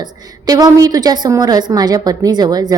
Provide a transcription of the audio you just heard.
तेव्हा मी तुझ्या समोरच माझ्या पत्नीजवळ.